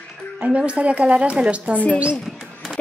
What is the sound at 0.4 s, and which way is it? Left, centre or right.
A woman's voice, right.